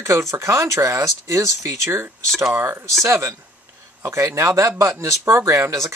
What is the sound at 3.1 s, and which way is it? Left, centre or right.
Speech, right.